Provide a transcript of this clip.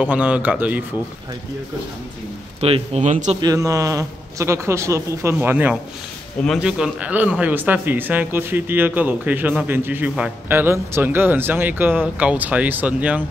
换那个 guard 的衣服。拍第二个场景。对，我们这边呢，这个课室的部分完了，我们就跟 Alan 还有 Steffi 现在过去第二个 location 那边继续拍。Alan 整个很像一个高材生一样。